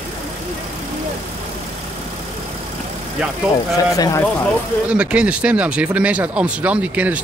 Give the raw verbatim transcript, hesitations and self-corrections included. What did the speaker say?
Ja, top. Oh, geen high five. Wat een bekende stem, dames en heren. Voor de mensen uit Amsterdam, die kennen de